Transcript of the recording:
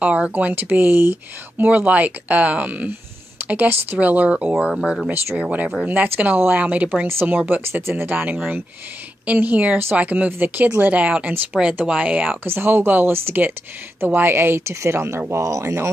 are going to be more like, I guess, thriller or murder mystery or whatever. And that's going to allow me to bring some more books that's in the dining room in here so I can move the kidlit out and spread the YA out, because the whole goal is to get the YA to fit on their wall. And the